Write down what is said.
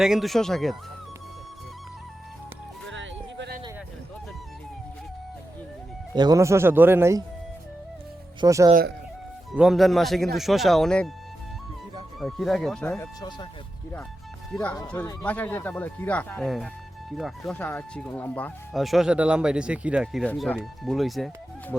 এটা কিন্তু শশা ক্ষেত। এখনো শশা ধরে নাই। শশা রমজান মাসে কিন্তু শশা অনেক। কিরা ক্ষেত না? শশা ক্ষেত, কিরা কিরা বাসায় যেটা বলে কিরা। হ্যাঁ, কিরা শশা চিকন লম্বা। আর শশাটা লম্বা, এটা হচ্ছে কিরা, কিরা, সরি ভুল হইছে।